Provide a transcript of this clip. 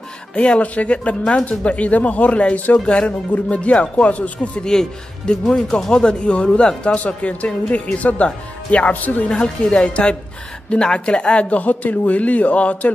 Ayaa la sheegay dhammaantoodba ciidamo horle ay soo gaareen oo gurmadyaa, kuwaasoo isku fidiyey degmooyinka Hodan iyo Holwadaag, taasoo keentay in weli xiisada iyo cabsidu in halkeeda ay tahay. Dhinaca kale, aagga Hotel Weheliye oo hotel.